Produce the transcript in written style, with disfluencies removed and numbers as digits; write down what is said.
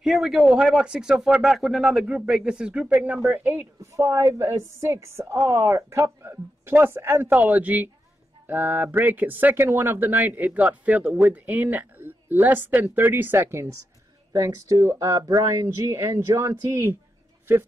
Here we go, Hibox 604 back with another group break. This is group break number 856R Cup Plus Anthology break. Second one of the night. It got filled within less than 30 seconds. Thanks to Brian G and John T.